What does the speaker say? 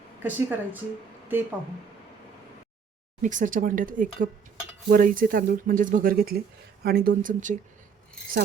कशी करायची ते पाहू. मिक्सरच्या भांड्यात 1 कप वरईचे तांदूळ म्हणजेच भगर घेतले आणि 2 चमचे.